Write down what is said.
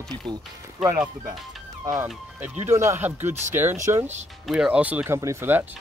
People right off the bat. If you do not have good scare insurance, we are also the company for that.